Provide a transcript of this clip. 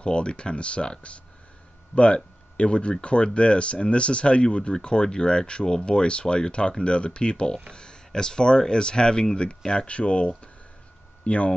Quality kind of sucks. But it would record this, and this is how you would record your actual voice while you're talking to other people. As far as having the actual,